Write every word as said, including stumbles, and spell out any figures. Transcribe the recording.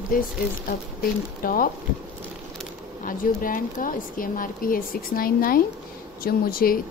This is a pink top Ajio brand का। इसकी M R P है six nine nine, जो मुझे।